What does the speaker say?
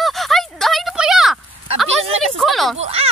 Hai, hai, după ea! Am văzut dincolo.